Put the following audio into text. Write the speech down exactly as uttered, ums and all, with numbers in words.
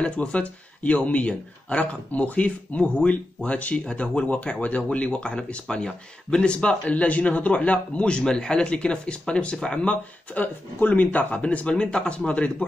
وفاة يوميا، رقم مخيف مهول، وهذا الشيء هذا هو الواقع وهذا هو اللي وقع هنا في اسبانيا. بالنسبة لا جينا نهضروا على مجمل الحالات اللي كاينه في اسبانيا بصفة عامة في كل منطقة، بالنسبة لمنطقه مدريد.